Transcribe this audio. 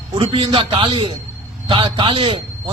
ಉಡುಪಿಯಿಂದ ಖಾಲಿ ಖಾಲಿ.